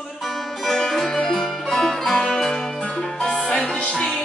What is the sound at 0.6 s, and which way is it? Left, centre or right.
Music, centre.